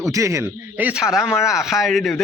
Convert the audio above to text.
উঠি আহিল। এই চাধা মাৰা আশা এৰি দেউতাই।